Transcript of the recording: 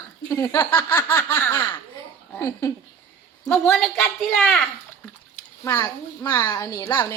มาหัวในกันทีล่ะ มาอันนี้เล่า